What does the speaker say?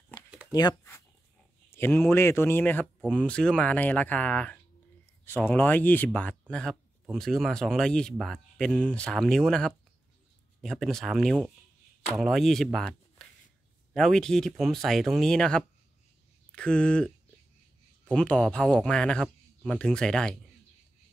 นี่ครับ เห็นมูเล่ตัวนี้ไหมครับ ผมซื้อมาในราคา 220 บาทนะครับ ผมซื้อมา 220 บาท เป็น 3 นิ้วนะครับ นี่ครับเป็น 3 นิ้ว 220 บาท แล้ววิธีที่ผมใส่ตรงนี้นะครับ คือผมต่อเพลาออกมานะครับ มันถึงใส่ได้